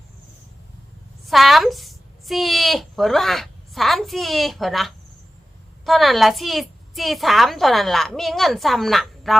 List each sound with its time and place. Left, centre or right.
1.3 s a woman's voice: centre